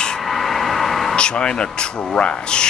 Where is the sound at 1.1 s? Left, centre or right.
Left.